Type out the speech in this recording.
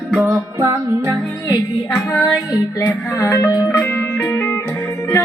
บอกความในที่อ้ายแปรผัน